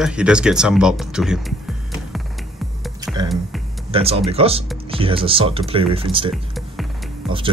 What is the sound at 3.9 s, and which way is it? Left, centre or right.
Speech, centre.